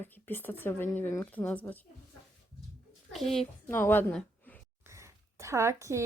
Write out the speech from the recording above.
Taki pistacjowy, nie wiem, jak to nazwać. Taki, no ładny. Taki.